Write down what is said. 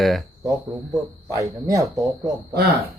อ ตกหลุมปุ๊บไปนะแมวตกลงไป